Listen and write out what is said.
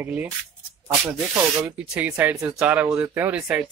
के लिए। आपने देखा होगा अभी पीछे की साइड से चारा वो देते हैं और इस साइड।